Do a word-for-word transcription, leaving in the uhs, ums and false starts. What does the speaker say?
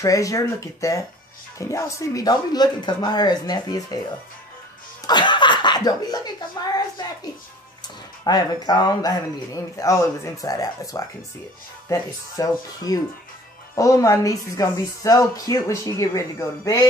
Treasure, look at that. Can y'all see me? Don't be looking because my hair is nappy as hell. Don't be looking because my hair is nappy. I haven't combed. I haven't did anything. Oh, it was inside out. That's why I couldn't see it. That is so cute. Oh, my niece is going to be so cute when she get ready to go to bed.